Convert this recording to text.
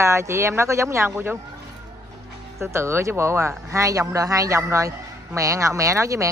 Chị em nó có giống nhau không cô chú? Tự tựa chứ bộ à, hai dòng đời hai dòng rồi. Mẹ Ngọc, mẹ nói với mẹ.